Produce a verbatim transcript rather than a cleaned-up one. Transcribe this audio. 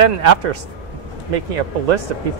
Then after making up a list of people.